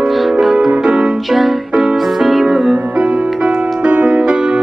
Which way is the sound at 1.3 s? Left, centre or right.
Centre.